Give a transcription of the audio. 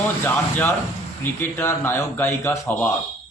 যার যার, ক্রিকেটার, নায়ক, গায়িকা সবার।